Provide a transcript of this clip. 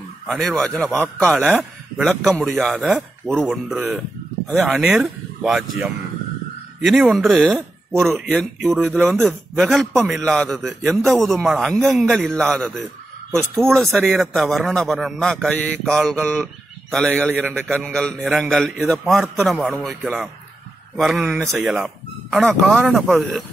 அனிர்வாச்சியம் வாக்கால விளக்க முடியாத ஒரு ஒன்று, அது அனிர்வாச்சியம். இனி ஒன்று, ஒரு இதுல வந்து வெகல்பம் இல்லாதது, எந்த விதமான அங்கங்கள் இல்லாதது. இப்போ ஸ்தூல சரீரத்தை வர்ணனை பண்ணணும்னா கை, கால்கள், தலைகள், இரண்டு கண்கள், நிறங்கள், இதை பார்த்து நம்ம அனுபவிக்கலாம், வர்ணனை செய்யலாம். ஆனா காரண